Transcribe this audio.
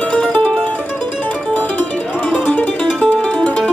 (no speech)